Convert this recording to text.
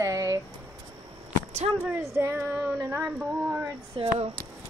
Tumblr is down and I'm bored, so.